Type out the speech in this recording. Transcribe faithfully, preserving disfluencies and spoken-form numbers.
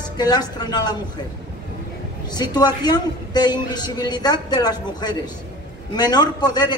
Que lastran a la mujer. Situación de invisibilidad de las mujeres. Menor poder.